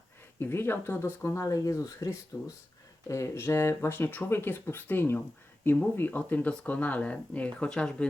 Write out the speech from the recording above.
I wiedział to doskonale Jezus Chrystus, że właśnie człowiek jest pustynią i mówi o tym doskonale, chociażby.